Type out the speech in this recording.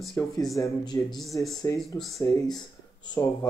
Que eu fizer no dia 16 do 6, só